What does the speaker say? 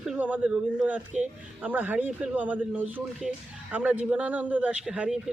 ফেলবো আমাদের রবীন্দ্রনাথকে, আমরা হারিয়ে ফেলবো আমাদের নজরুলকে, আমরা জীবনানন্দ দাশকে হারিয়ে ফেলবো।